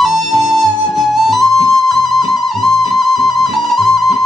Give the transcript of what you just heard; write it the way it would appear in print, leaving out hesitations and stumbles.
(no speech)